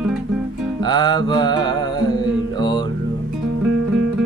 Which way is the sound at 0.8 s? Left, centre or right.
Centre.